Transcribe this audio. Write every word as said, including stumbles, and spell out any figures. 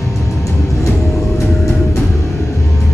(no speech)